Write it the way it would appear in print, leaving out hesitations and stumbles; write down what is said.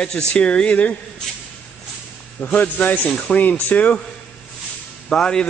Scratches here either. The hood's nice and clean too. Body of